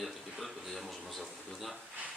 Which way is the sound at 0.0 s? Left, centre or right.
Centre.